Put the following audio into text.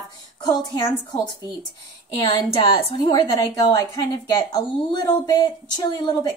cold hands, cold feet. And so anywhere that I go, I kind of get a little bit chilly, a little bit